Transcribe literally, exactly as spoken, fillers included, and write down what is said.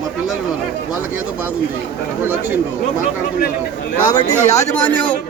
మా పిల్లలు ఉన్నారు, వాళ్ళకి ఏదో బాధ ఉంది, వాళ్ళు వచ్చిండ్రు, మాట్లాడుతున్నారు. కాబట్టి యాజమాన్యం.